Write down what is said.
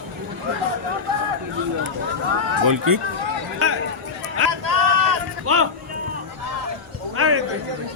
Goal kick.